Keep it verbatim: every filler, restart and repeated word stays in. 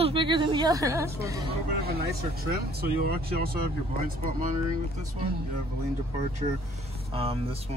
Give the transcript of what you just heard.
Bigger than the other. This one's a little bit of a nicer trim, so you'll actually also have your blind spot monitoring with this one. You have a lane departure. Um, this one.